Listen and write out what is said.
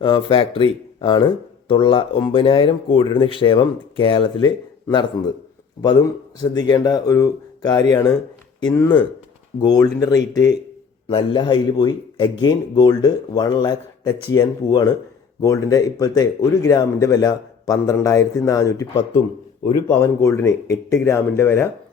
Factory ആണ് 9,000 കോടിയുടെ നിക്ഷേപം കേരളത്തിൽ നടത്തുന്നത്. അപ്പോൾ അതും ശ്രദ്ധിക്കേണ്ട ഒരു കാര്യമാണ്. ഇന്ന് ഗോൾഡിന്റെ റേറ്റ് നല്ല ഹൈയിൽ പോയി. Again gold 1 lakh touch ചെയ്യാൻ പോവുകയാണ്. ഗോൾഡിന്റെ ഇപ്പോഴത്തെ ഒരു ഗ്രാമിന്റെ വില 12,410-ഉം ഒരു പവൻ ഗോൾഡിന് 8 ഗ്രാമിന്റെ വില.